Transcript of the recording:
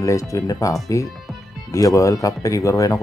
ලෑස්ති වෙන්න එපා. අපි ගිය වර්ල්ඩ් කප් එක ඉවර වෙනකොට.